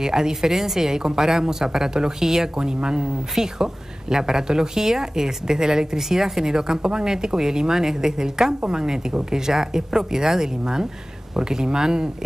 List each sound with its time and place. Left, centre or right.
0.0 s a woman's voice: right
3.3 s a woman's voice: centre